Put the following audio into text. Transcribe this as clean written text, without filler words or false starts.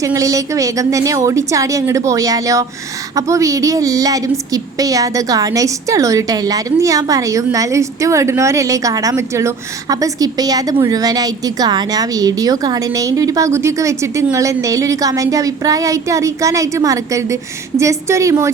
വിശേഷങ്ങളിലേക്ക് വേഗം തന്നെ ഓടിച്ചാടി അങ്ങോട്ട് പോയാലോ. അപ്പോൾ വീഡിയോ എല്ലാവരും സ്കിപ്പ് ചെയ്യാതെ കാണുക. ഇഷ്ടമുള്ളവരുട്ടോ എല്ലാവരും ഞാൻ പറയും, എന്നാലും ഇഷ്ടപ്പെടുന്നവരല്ലേ കാണാൻ പറ്റുള്ളൂ. അപ്പോൾ സ്കിപ്പ് ചെയ്യാതെ മുഴുവനായിട്ട് കാണുക. വീഡിയോ കാണുന്നതിന്റെ ഒരു പകുതിയൊക്കെ വെച്ചിട്ട് നിങ്ങൾ എന്തെങ്കിലും ഒരു കമൻറ്റ് അഭിപ്രായമായിട്ട് അറിയിക്കാനായിട്ട് മറക്കരുത്. ജസ്റ്റ് ഒരു ഇമോജി.